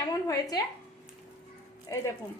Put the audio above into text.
কেমন হয়েছে এই দেখুন।